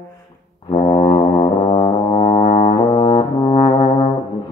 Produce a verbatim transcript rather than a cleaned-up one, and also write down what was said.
(no speech)